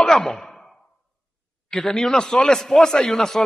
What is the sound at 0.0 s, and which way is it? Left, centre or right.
Sigh, centre.